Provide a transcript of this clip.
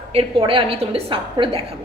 এরপরে আমি তোমাদের সার্ভ করে দেখাবো।